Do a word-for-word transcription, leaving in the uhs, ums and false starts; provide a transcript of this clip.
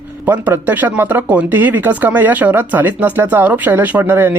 पण प्रत्यक्षात मात्र कोणतीही विकास कामे या शहरात झालीच नसल्याचा आरोप शैलेश वडनेरे यांनी.